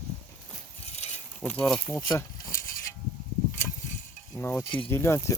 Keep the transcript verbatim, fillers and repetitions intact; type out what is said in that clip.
От зараз, ну, це на оцій ділянці.